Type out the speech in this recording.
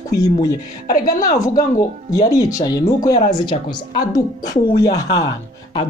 Twimuye. Arega navuga ngo yaricaye nuko yari azi icyo akoze. Adukuye ahantu.